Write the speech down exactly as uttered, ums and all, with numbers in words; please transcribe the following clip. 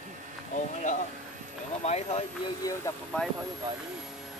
Ồn cái đó. Để mà bay thôi, diêu diêu chập mà bay thôi chứ có gì.